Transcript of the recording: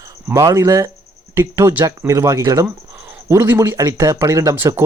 மாநில டிக்டோ ஜாக் நிர்வாகிகளிடம் உறுதிமொழி அளித்த 12 அம்ச.